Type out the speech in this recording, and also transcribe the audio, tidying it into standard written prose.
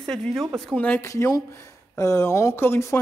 Cette vidéo parce qu'on a un client, encore une fois.